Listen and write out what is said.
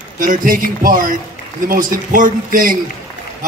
That are taking part in the most important thing.